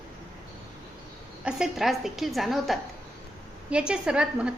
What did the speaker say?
असे त्रास देखील जाणवतात. याचे सर्वात महत्त्वाचे.